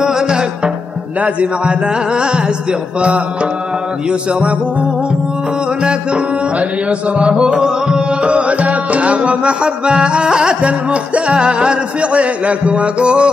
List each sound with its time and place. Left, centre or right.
0.0 s music: centre
1.2 s music: right
4.1 s music: right
6.9 s music: right
8.3 s music: right